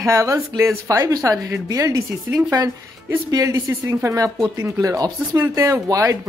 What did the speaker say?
Havells Glaze 5 star rated BLDC ceiling fan. इस BLDC ceiling fan में आपको 3 colour options मिलते हैं, व्हाइट,